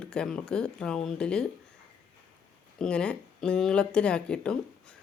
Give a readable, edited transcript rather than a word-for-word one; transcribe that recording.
നമുക്ക് റൗണ്ടിൽ ഇങ്ങനെ നീളത്തിലാക്കിയിട്ടും.